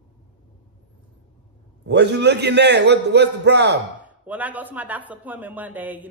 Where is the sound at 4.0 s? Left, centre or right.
Centre.